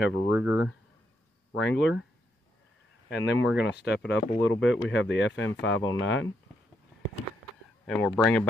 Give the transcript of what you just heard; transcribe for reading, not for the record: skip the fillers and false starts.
Have a Ruger Wrangler, and then we're going to step it up a little bit. We have the FN 509, and we're bringing